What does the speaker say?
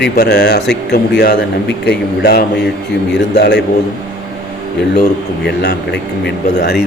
பெற அசைக்க முடியாத நம்பிக்கையும் விடாமுயற்சியும் இருந்தாலே போதும், எல்லோருக்கும் எல்லாம் கிடைக்கும் என்பது.